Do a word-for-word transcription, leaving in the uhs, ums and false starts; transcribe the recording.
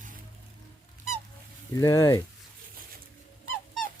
กินเลย